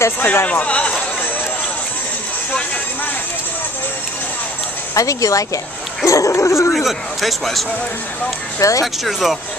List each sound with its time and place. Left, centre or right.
0.2 s speech: left
0.5 s speech: left
4.9 s speech: left
6.7 s a man's voice: centre
8.5 s speech: left
8.8 s a man's voice: centre